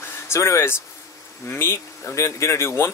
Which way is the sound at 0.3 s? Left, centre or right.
Left.